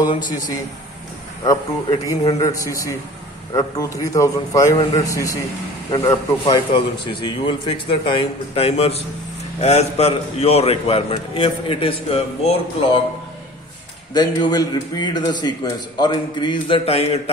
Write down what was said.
Cc, up to 1800 cc, up to 3500 cc and up to 5000 cc. You will fix the timers as per your requirement. If it is more clogged, then you will repeat the sequence or increase the time.